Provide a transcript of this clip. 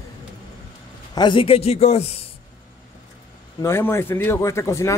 Así que, chicos, nos hemos extendido con este cocinando.